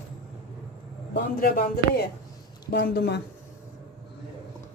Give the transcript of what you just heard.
Bandıra bandıra ye. Bandıma.